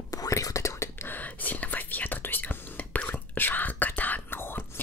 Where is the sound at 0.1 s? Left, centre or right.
Left.